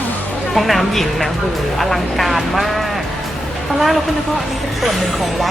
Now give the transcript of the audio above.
ห้องน้ำหญิงนะโหอลังการมาก ตอนแรกเราก็นึกว่าอันนี้เป็นส่วนหนึ่งของวัด